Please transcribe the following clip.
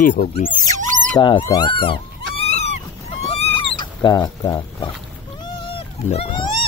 होगी। का का का का का का देखो।